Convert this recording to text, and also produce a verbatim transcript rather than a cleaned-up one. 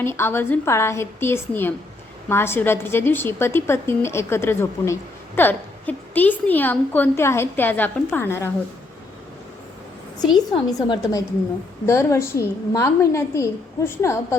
आणि आवर्जून पाळा आहेत तीस नियम. महाशिवरात्रीच्या दिवशी पती पत्नीने एकत्र झोपू नये. तर हे तीस नियम कोणते आहेत ते आज आपण पाहणार आहोत. श्री स्वामी समर्थ मैत्रिणींनो, दरवर्षी माघ महिन्यातील कृष्ण.